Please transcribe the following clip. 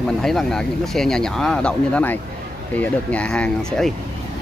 Mình thấy rằng là những cái xe nhà nhỏ đậu như thế này thì được nhà hàng sẽ gì?